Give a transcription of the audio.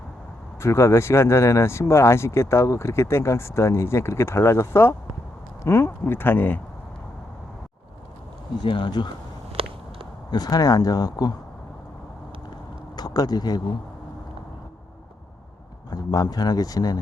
불과 몇 시간 전에는 신발 안 신겠다고 그렇게 땡깡 쓰더니 이제 그렇게 달라졌어? 응? 우리 타니. 이제 아주 산에 앉아갖고 턱까지 개고 아주 마음 편하게 지내네.